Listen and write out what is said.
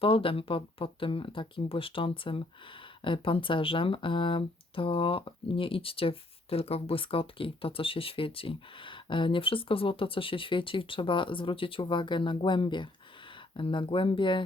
spodem, pod tym takim błyszczącym pancerzem, to nie idźcie tylko w błyskotki, to co się świeci. Nie wszystko złoto, co się świeci, trzeba zwrócić uwagę na głębię. Na głębię.